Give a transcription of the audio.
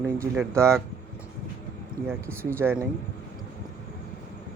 ইঞ্জিনের দাগ ইয়া কিছুই যায় নাই।